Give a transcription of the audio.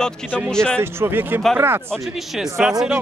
Lotki to muszę... Jesteś człowiekiem pracy. Oczywiście, z pracy.